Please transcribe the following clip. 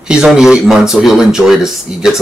He's only 8 months, so he'll enjoy this. He gets